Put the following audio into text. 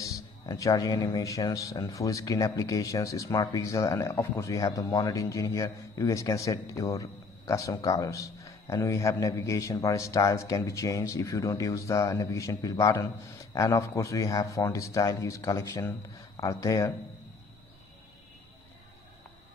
And charging animations and full screen applications, smart pixel, and of course we have the Monad engine here. You guys can set your custom colors. And we have navigation bar styles can be changed if you don't use the navigation pill button. And of course we have font style, huge collection are there.